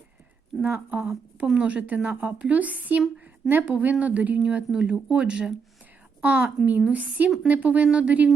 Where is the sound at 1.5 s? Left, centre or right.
Centre.